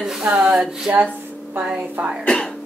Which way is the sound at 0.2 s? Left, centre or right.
Right.